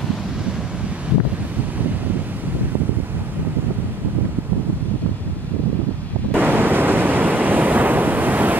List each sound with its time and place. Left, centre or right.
6.3 s waves: right